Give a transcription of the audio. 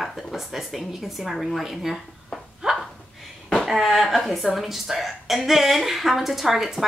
That was this thing. You can see my ring light in here. Okay, so let me just start. And then I went to Target to buy.